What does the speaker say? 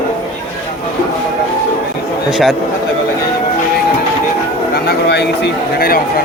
প্রসাদ। রান্না করা হয়ে গেছি, দেখাই।